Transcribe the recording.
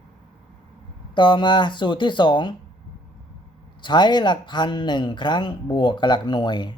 ต่อมาสูตรที่ 2 ใช้หลักพัน1ครั้งบวกกับหลักหน่วย